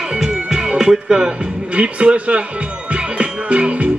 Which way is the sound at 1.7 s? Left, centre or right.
Right.